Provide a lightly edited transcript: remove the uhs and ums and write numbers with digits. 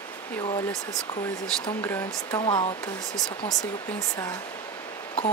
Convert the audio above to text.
Eu olho essas coisas tão grandes, tão altas e só consigo pensar.